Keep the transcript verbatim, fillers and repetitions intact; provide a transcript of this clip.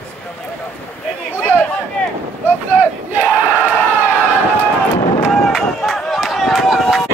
Uderz! Dobrze!